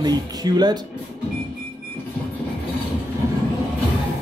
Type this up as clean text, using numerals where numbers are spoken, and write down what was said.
The QLED.